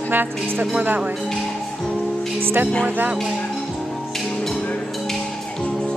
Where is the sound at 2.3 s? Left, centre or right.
Right.